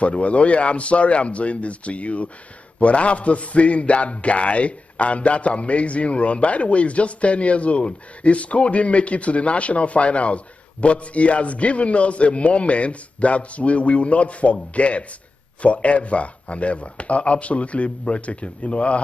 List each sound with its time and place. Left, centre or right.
0.0 s a man's voice: left